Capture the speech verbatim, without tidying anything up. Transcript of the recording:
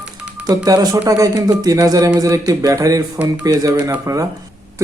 তো তেরোশো টাকায় কিন্তু তিন হাজার এমএজের একটি ব্যাটারির ফোন পেয়ে যাবেন আপনারা। তো।